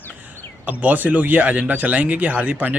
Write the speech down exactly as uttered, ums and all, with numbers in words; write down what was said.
अब बहुत से लोग ये एजेंडा चलाएंगे कि हार्दिक पांड्या।